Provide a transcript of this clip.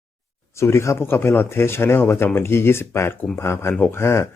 สวัสดีครับพบกับ Pilot Test Channel ประจำวันที่ 28 กุมภาพันธ์ 65